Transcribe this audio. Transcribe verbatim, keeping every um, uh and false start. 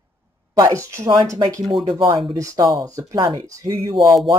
But it's trying to make you more divine with the stars, the planets, who you are, one.